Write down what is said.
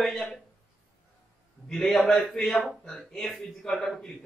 হয়ে যাবে, দিলেই আমরা F পেয়ে যাবো। তাহলে F is equal আমি কি লিখতে